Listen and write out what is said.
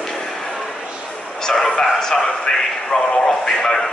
So look back at some of the rather more offbeat moments.